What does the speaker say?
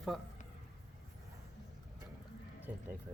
Fa.